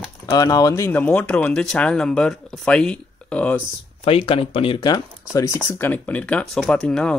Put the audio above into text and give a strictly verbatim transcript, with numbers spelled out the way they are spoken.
நான் வந்து இந்த மோட்ரு வந்து channel number five five connect பண்ணியிருக்கேன், சாரி சிக்ஸுக்கு கனெக்ட் பண்ணியிருக்கேன். ஸோ பார்த்தீங்கன்னா.